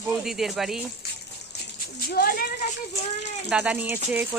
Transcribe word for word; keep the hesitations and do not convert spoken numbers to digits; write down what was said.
বৌদিদের বাড়ি। দাদা নিয়েছে।